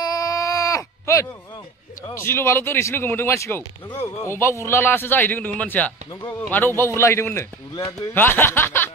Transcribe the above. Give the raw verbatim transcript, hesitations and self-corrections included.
होद गिलु बालु दिनैसो लोगो मोनदों मानसिखौ। अबेबा उरलालासो जाहैदों होनदोंमोन मानसिया। माथो अबेबा उरलाहैदोंमोननो। उरलायाखै।